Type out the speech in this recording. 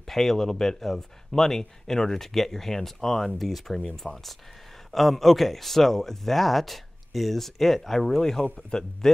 Pay a little bit of money in order to get your hands on these premium fonts. Okay, so that is it. I really hope that